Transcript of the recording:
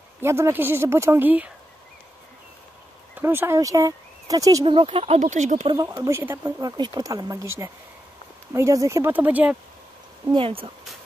Jadą jakieś jeszcze pociągi. Poruszają się. Straciliśmy Mroka, albo ktoś go porwał, albo się tam jakimś portalem magicznym. Moi drodzy, chyba to będzie... Nie wiem co.